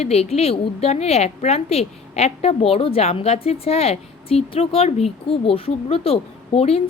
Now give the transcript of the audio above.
দেখলে উদ্যানের এক প্রান্তে একটা বড় জামগাছের ছায়ায় চিত্রকর ভিক্ষু বসুব্রত হরিণ।